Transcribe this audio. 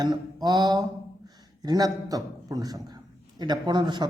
অ ঋণাত্মক পূর্ণ সংখ্যা। এটা 15।